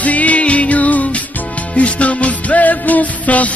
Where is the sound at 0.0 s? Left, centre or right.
Left.